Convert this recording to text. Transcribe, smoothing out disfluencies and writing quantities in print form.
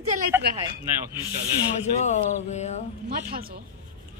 चलत रहा है। नहीं, उसमें चले। मजा आ गया। मत हंसो।